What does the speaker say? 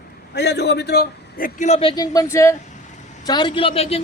અહીંયા જુઓ મિત્રો, 1 કિલો પેકિંગ પણ છે, 4 કિલો પેકિંગ.